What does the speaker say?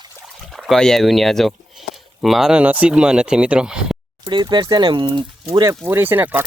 કઈ આવ્યું નહીં. આ જો મારા નસીબમાં નથી મિત્રો. આપણી ઉપર છે ને પૂરેપૂરી છે ને.